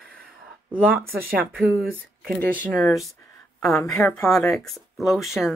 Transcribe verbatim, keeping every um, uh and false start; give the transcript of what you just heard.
Lots of shampoos, conditioners, um, hair products, lotions.